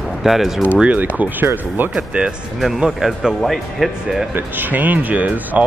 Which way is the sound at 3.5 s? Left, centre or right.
Centre.